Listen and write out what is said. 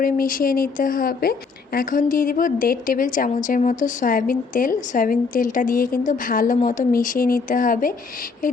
মিশিয়ে নিতে হবে। এখন দিয়ে দিব 1.5 টেবিল চামচের মতো সয়াবিন তেল। সয়াবিন তেলটা দিয়ে কিন্তু ভালো মতো মিশিয়ে নিতে হবে। এই।